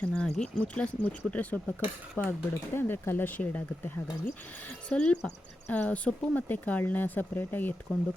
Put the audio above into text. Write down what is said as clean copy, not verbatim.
ಚೆನ್ನಾಗಿ ಮುಚ್ಬಿಟ್ರೆ ಸ್ವಲ್ಪ ಕಪ್ಪಾಗಿಬಿಡುತ್ತೆ, ಅಂದರೆ ಕಲರ್ ಶೇಡ್ ಆಗುತ್ತೆ. ಹಾಗಾಗಿ ಸ್ವಲ್ಪ ಸೊಪ್ಪು ಮತ್ತು ಕಾಳನ್ನ ಸಪ್ರೇಟಾಗಿ ಎತ್ಕೊಂಡು.